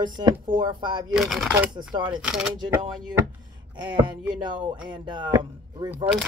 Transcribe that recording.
Person, 4 or 5 years, this person started changing on you and, you know, and reverse.